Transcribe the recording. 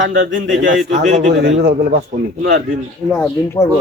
ঠান্ডার দিন দেখে এই তো দেরিতে দিন গেলে বাঁচবো নি। ওনার দিন। না দিন পর।